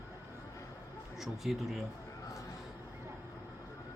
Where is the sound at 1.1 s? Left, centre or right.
Centre.